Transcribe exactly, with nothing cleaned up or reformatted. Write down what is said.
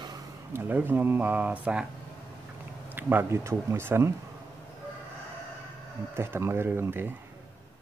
ឥឡូវខ្ញុំសាកបើក YouTube មួយសិនខ្ញុំតេស្តតែមើលរឿងទេ។